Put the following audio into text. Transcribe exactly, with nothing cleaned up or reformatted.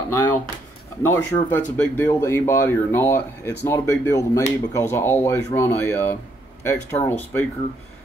Now. I'm not sure if that's a big deal to anybody or not. It's not a big deal to me because I always run a uh, external speaker.